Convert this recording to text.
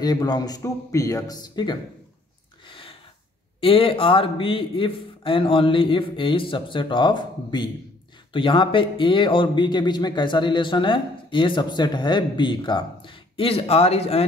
A belongs to P x, ठीक है। A R B if and only if A is subset of B। तो यहाँ पे ए और बी के बीच में कैसा रिलेशन है, ए सबसेट है बी का। Is R is an